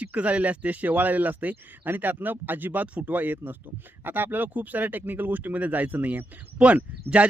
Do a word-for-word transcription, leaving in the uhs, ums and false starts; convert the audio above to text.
चिक्क झालेले असते, शेवाळलेलं असते आणि त्यातनं अजिबात फुटवा येत नसतो. आता आपल्याला खूप साऱ्या टेक्निकल गोष्टीमध्ये जायचं नाही आहे, पण ज्या.